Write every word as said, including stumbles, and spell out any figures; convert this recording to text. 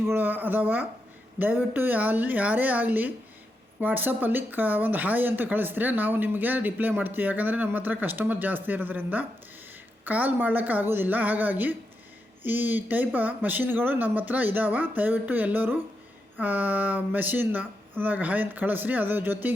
ಅದಾವ. ದಯವಿಟ್ಟು ಅಲ್ಲಿ ಯಾರೇ ಆಗಲಿ ವಾಟ್ಸಪ್ಪಲ್ಲಿ ಕ ಒಂದು ಹಾಯ್ ಅಂತ ಕಳಿಸಿದ್ರೆ ನಾವು ನಿಮಗೆ ರಿಪ್ಲೈ ಮಾಡ್ತೀವಿ. ಯಾಕಂದರೆ ನಮ್ಮ ಹತ್ರ ಕಸ್ಟಮರ್ ಜಾಸ್ತಿ ಇರೋದ್ರಿಂದ ಕಾಲ್ ಮಾಡ್ಲಿಕ್ಕೆ ಆಗೋದಿಲ್ಲ. ಹಾಗಾಗಿ ಈ ಟೈಪ ಮಷಿನ್ಗಳು ನಮ್ಮ ಹತ್ರ ಇದಾವೆ. ದಯವಿಟ್ಟು ಎಲ್ಲರೂ ಮಷಿನ್ ಅದಾಗ ಹಾಯ್ ಅಂತ ಕಳಿಸ್ರಿ. ಅದ್ರ ಜೊತೆಗೆ.